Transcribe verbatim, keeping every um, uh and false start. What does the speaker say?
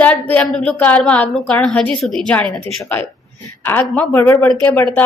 BMW કારમાં આગનું કારણ હજી સુધી જાણી નથી શકાયું. આગમાં ભડભડ ભડકે બળતા.